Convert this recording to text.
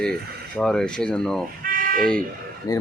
শহরে, সেই জন্য এই।